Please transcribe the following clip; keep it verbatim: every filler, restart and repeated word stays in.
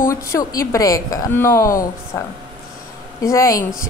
Útil e brega. Nossa. Gente,